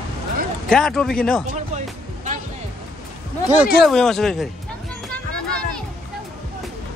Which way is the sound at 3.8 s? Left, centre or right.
Centre.